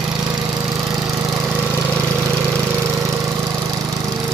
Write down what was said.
(no speech)